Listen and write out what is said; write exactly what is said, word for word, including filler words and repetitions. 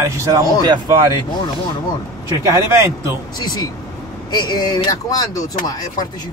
Ci sarà molto da fare. Buono, buono, buono. Cercate l'evento. Sì, sì. E, e mi raccomando, insomma, partecipate.